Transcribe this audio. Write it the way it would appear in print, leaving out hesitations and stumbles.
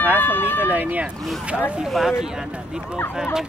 พาสตรงนี้ไปเลยเนี่ย มีเสาสีฟ้ากี่อันอ่ะรีบโลกข้ามไป